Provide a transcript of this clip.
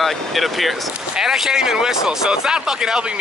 It appears. And I can't even whistle, so it's not fucking helping me.